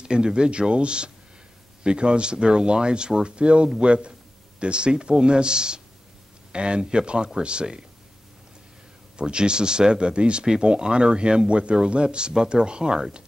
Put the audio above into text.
Individuals because their lives were filled with deceitfulness and hypocrisy. For Jesus said that these people honor him with their lips, but their heart